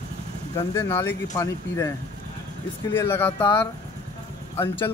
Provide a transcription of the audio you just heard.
गंदे नाले की पानी पी रहे हैं। इसके लिए लगातार अंचल।